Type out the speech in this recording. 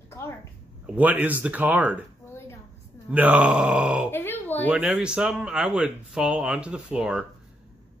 The card. What is the card? Willie Thomas. No. If it was. Wouldn't that be something? I would fall onto the floor.